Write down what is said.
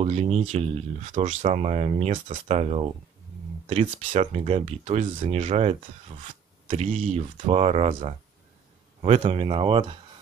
Удлинитель в то же самое место ставил 30-50 мегабит, то есть занижает в 3, в 2 раза. В этом виноват.